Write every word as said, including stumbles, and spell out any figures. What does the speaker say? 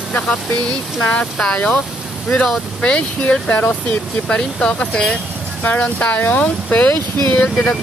Naka-face mask tayo without face shield, pero safety pa rin to kasi meron tayong face shield.